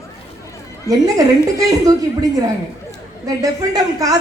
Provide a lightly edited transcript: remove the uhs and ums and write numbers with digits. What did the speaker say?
என்னங்க ரெண்டு கையும் தூக்கி இப்படிங்கிறாங்க. இந்த டெஃபண்டம் காது.